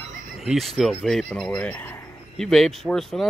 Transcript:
He's still vaping away. He vapes worse than